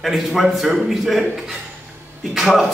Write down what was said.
And he went through and he collapsed.